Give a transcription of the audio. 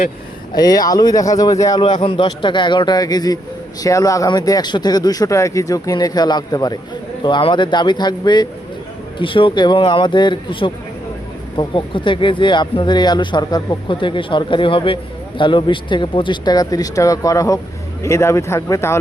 এই আলুই দেখা যাবে যে আলু এখন 10 টাকা 11 টাকা কেজি, সে আলু আগামীতে 100 থেকে 200 টাকা কেজিও কিনে খেয়া লাগতে পারে। তো আমাদের দাবি থাকবে কৃষক এবং আমাদের কৃষক পক্ষ থেকে যে আপনাদের এই আলু সরকার পক্ষ থেকে সরকারিভাবে আলু 20 থেকে 25 টাকা 30 টাকা করা হোক, এই দাবি থাকবে। তাহলে।